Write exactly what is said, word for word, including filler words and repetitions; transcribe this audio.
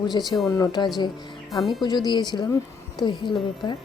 বুঝেছে অন্যটা যে আমি পুজো দিয়েছিলাম। তো এই হলো ব্যাপার।